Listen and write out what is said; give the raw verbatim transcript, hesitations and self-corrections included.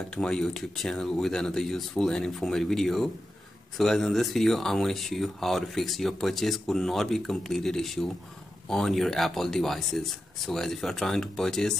Back to my YouTube channel with another useful and informative video. So guys, in this video I'm going to show you how to fix your purchase could not be completed issue on your Apple devices. So guys, if you are trying to purchase